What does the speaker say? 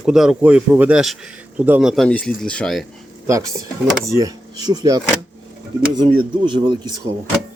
Куди рукою проведеш, туди вона там і слід лишає. Так, у нас є шуфлядка, під низом є дуже великий сховок.